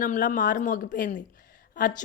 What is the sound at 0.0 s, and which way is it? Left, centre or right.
Speech, left.